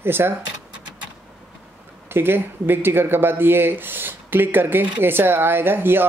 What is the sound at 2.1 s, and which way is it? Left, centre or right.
Speech, right.